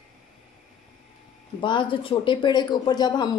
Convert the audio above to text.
बाज़ जो छोटे पेड़े के ऊपर जब हम।